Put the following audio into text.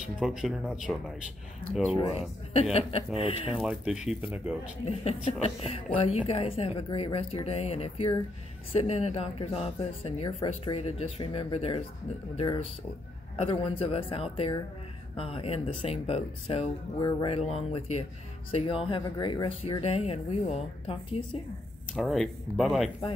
Some folks that are not so nice. So, That's right. Yeah, no, it's kind of like the sheep and the goats. So. Well, you guys have a great rest of your day, and if you're sitting in a doctor's office and you're frustrated, just remember there's other ones of us out there in the same boat. So we're right along with you. So you all have a great rest of your day, and we will talk to you soon. All right. Bye-bye. Bye.